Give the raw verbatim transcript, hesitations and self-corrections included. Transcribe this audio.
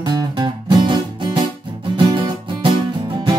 (no speech)